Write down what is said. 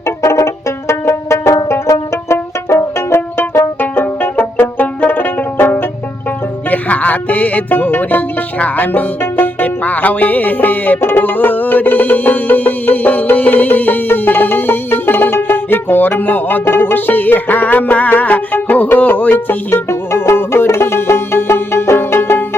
এ হাতে ধরি স্বামী, এ পায়ে পড়ি, এ কর্ম দোষে হামা হইছি গরি।